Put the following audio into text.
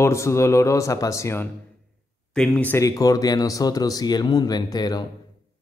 Por su dolorosa pasión, ten misericordia de nosotros y el mundo entero.